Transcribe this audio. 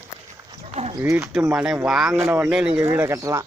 வீட்டு மனை வாங்கின உடனே நீங்கள் வீடை கட்டலாம்.